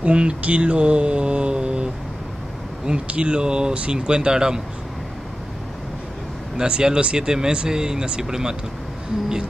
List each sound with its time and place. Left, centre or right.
0.0 s mantra: right
2.8 s speech: centre
6.5 s speech: centre